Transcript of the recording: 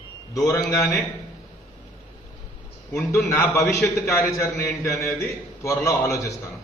దూరంగానే ఉంటూ నా భవిష్యత్తు కార్యాచరణ ఏంటి అనేది త్వరలో ఆలోచిస్తాను.